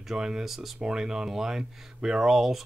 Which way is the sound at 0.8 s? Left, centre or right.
Centre.